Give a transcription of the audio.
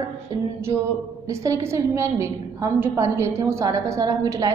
जो इस तरीके से ह्यूमन बीइंग हम जो पानी लेते हैं वो सारा का सारा हम यूटिलाइज।